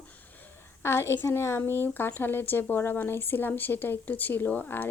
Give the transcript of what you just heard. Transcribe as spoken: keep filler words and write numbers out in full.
আর এখানে আমি কাঁঠালের যে বড়া বানাইছিলাম সেটা একটু ছিল। আর।